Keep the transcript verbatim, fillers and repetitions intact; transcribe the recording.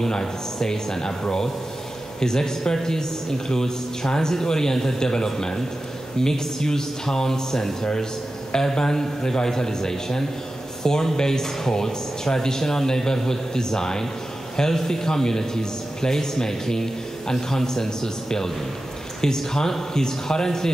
United States and abroad. His expertise includes transit-oriented development, mixed-use town centers, urban revitalization, form-based codes, traditional neighborhood design, healthy communities, placemaking, and consensus building. He's, con- he's currently